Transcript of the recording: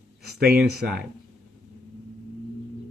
Stay inside.